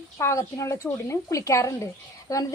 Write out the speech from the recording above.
പാകത്തിനുള്ള ചൂടിന് കുളിക്കാറുണ്ട്. അതുകൊണ്ട്.